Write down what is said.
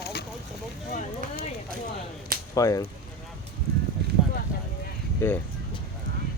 พ่อหยัง เด้